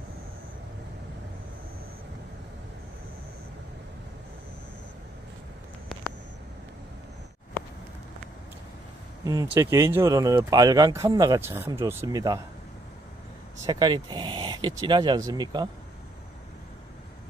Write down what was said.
제 개인적으로는 빨간 칸나가 참 좋습니다. 색깔이 되게 진하지 않습니까?